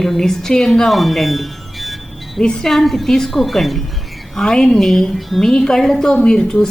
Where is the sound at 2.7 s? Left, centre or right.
Centre.